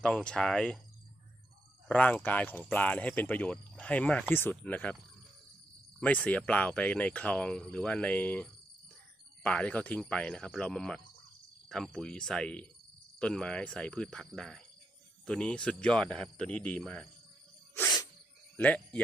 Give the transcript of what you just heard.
ต้องใช้ ร่างกายของปลาให้เป็นประโยชน์ให้มากที่สุดนะครับ ไม่เสียเปล่าไปในคลองหรือว่าใน ป่าที่เขาทิ้งไปนะครับ เรามาหมัก ทำปุ๋ยใส่ ต้นไม้ใส่พืชผักได้ ตัวนี้สุดยอดนะครับ ตัวนี้ดีมาก และ